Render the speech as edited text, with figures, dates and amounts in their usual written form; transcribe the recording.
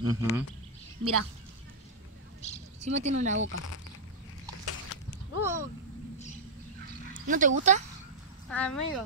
Mira. Encima tiene una boca. ¿No te gusta? Amigo.